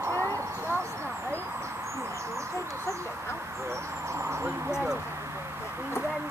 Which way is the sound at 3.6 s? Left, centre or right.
Right.